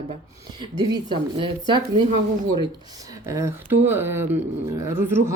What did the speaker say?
Дивіться, ця книга говорить, хто розругав.